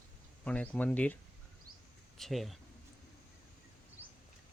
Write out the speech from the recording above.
પણ એક મંદિર છે.